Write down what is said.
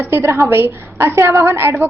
उपस्थित राहावे असे आवाहन.